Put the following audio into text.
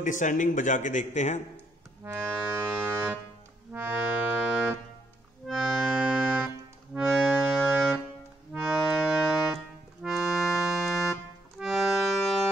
Descending बजा के देखते हैं।